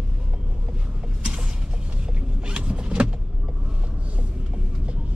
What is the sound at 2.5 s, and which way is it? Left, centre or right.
Vehicle, right.